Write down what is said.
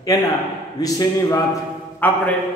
એના વિશેની વાત આપણે.